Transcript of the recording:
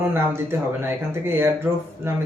নাম দিতে হবে না, এখান থেকে এয়ারড্রপ নামে।